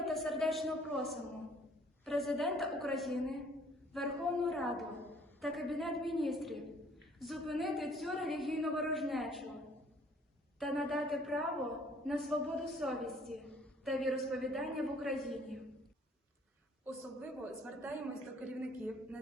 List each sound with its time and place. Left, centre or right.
0.0 s a man's voice: centre
10.6 s a man's voice: centre
16.8 s a man's voice: centre